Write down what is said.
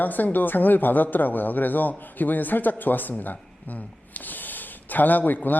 학생도 상을 받았더라고요. 그래서 기분이 살짝 좋았습니다. 잘하고 있구나.